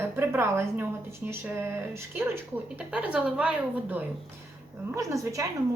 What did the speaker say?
Прибрала з нього, точніше, шкірочку і тепер заливаю водою. Можна звичайному.